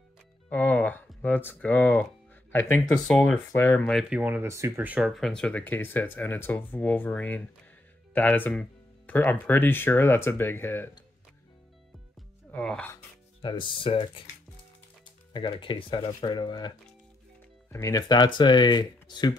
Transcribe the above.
Oh, let's go. I think the Solar Flare might be one of the super short prints or the case hits, and it's a Wolverine. That is, I'm pretty sure that's a big hit. Oh, that is sick. I got to case that up right away. I mean, if that's a super